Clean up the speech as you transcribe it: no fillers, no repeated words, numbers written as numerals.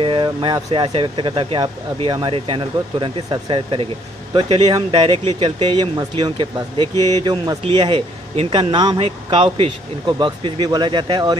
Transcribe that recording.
मैं आपसे आशा व्यक्त करता हूँ कि आप अभी हमारे चैनल को तुरंत ही सब्सक्राइब करेंगे। तो चलिए हम डायरेक्टली चलते हैं ये मछलियों के पास। देखिए ये जो मछलियाँ है इनका नाम है काउ फिश, इनको बॉक्स फिश भी बोला जाता है और।